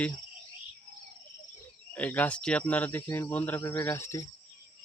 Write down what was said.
এই গাছটি আপনারা দেখে নিন বন্ধুরা, পেঁপে গাছটি।